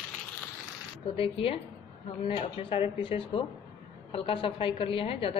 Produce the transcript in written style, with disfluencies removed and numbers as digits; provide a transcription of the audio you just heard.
तो देखिए हमने अपने सारे पीसेस को हल्का सा फ्राई कर लिया है, ज़्यादा।